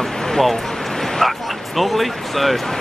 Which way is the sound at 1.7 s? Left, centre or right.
Centre.